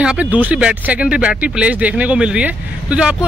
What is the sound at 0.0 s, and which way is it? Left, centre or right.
Speech, right.